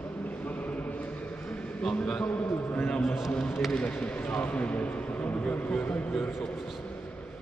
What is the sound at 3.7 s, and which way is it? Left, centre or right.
A man's voice, left.